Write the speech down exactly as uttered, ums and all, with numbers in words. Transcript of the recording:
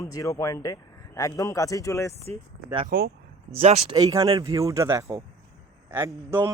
Zero পয়েন্টে একদম কাছেই চলে এসেছি। দেখো জাস্ট এইখানের ভিউটা দেখো একদম।